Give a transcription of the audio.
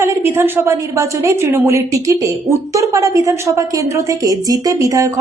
সালের বিধানসভা নির্বাচনে তৃণমূলের টিকিটে উত্তরপাড়া বিধানসভা কেন্দ্র থেকে জিতে বিধায়ক।